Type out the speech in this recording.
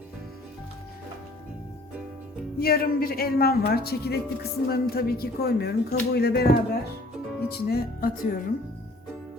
Yarım bir elmam var. Çekirdekli kısımlarını tabii ki koymuyorum. Kabuğuyla beraber içine atıyorum.